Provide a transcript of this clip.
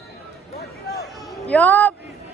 Yup.